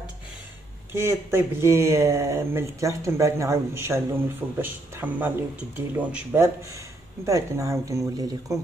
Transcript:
كي طيب لي من التحت، من بعد نعاود نشعلو من الفوق باش تحمر لي وتدي لون شباب. من بعد نعاود نولي لكم.